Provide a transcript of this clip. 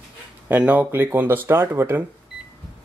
And now click on the start button.